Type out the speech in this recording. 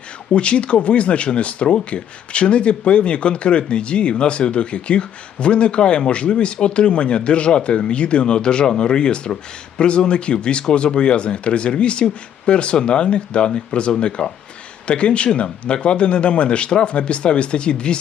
У чітко визначені строки вчинити певні конкретні дії, внаслідок яких виникає можливість отримання держателем Єдиного державного реєстру призовників, військовозобов'язаних та резервістів персональних даних призовника. Таким чином, накладений на мене штраф на підставі статті.